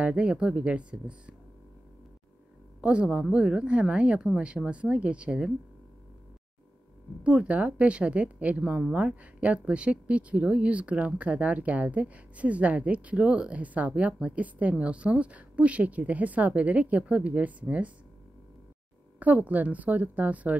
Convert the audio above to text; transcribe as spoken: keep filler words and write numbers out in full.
De yapabilirsiniz. O zaman buyurun hemen yapım aşamasına geçelim. Burada beş adet elmam var. Yaklaşık bir kilo yüz gram kadar geldi. Sizler de kilo hesabı yapmak istemiyorsanız bu şekilde hesap ederek yapabilirsiniz. Kabuklarını soyduktan sonra